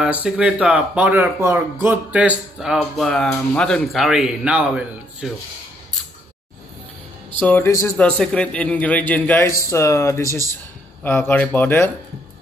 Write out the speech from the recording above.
Secret powder for good taste of mutton curry. Now I will show. So this is the secret ingredient, guys. This is curry powder.